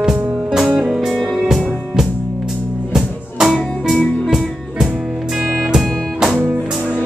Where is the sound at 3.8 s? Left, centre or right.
Centre.